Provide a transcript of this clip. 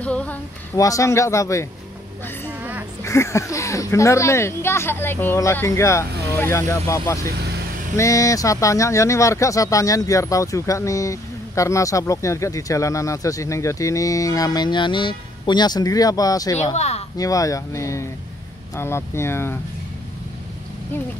Doang. Puasa enggak tapi? Puasa. Bener nih. Enggak, lagi. Oh, lagi enggak. Oh ya enggak apa-apa sih. Nih saya tanya ya, nih warga saya tanyain biar tahu juga nih, karena sabloknya juga di jalanan aja sih Neng. Jadi ini ngamennya nih punya sendiri apa sewa? Nyewa. Nyewa ya nih alatnya. Ini.